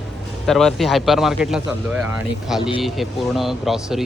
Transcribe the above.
तर वरती हायपर मार्केटला चाललो आहे आणि खाली हे पूर्ण ग्रॉसरी.